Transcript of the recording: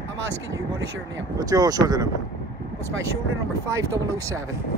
I'm asking you, what is your name? What's your shoulder number? What's my shoulder number? 5007.